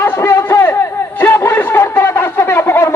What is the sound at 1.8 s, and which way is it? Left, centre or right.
Shofar, left.